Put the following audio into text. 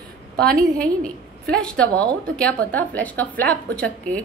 पानी है ही नहीं। फ्लैश दबाओ तो क्या पता फ्लैश का फ्लैप उचक के।